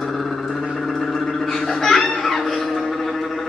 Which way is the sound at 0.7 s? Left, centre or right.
Centre.